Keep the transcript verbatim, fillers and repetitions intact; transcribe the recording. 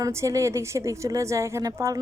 ছেলে এদিক সেদিক চলে যায়, এখানে পালনা।